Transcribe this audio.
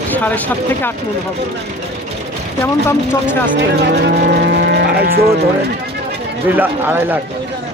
7.5 থেকে 8 মণ হবে। কেমন দাম চলছে আজকে? 250 ধরেন, 2 লাখ, 2.5 লাখ।